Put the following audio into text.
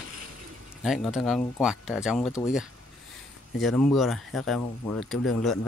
Đấy, có con quạt ở trong cái túi kìa. Bây giờ nó mưa rồi, chắc em kiếm đường lượn.